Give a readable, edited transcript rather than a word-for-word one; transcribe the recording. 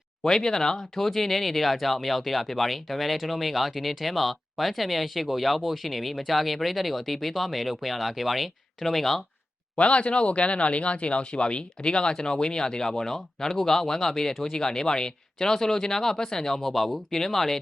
ဝိတ်ပြဿနာထိုးကြေးနည်းနေသေးတာကြောင့်မရောက်သေးတာဖြစ်ပါတယ်။ဒါပေမဲ့လည်းထွန်းထွန်းမင်းကဒီနှစ်ထဲမှာ One Championship ကိုရောက်ဖို့ရှိနေပြီးမကြာခင်ပရိသတ်တွေကိုအသိပေးသွားမယ်လို့ဖွင့်ဟလာခဲ့ပါတယ်။ထွန်းထွန်းမင်းကဝမ်းကကျွန်တော်ကိုကမ်းလှမ်းတာ၄-၅ကြိမ်လောက်ရှိပါပြီ။အဓိကကကျွန်တော်ဝေးမရသေးတာပေါ့နော်။နောက်တစ်ခုကဝမ်းကပေးတဲ့ထိုးကြေးကနည်းပါတယ်။ကျွန်တော်ဆိုလိုချင်တာကပိုက်ဆံကြောင့်မဟုတ်ပါဘူး။ပြည်တွင်းမှာလည်း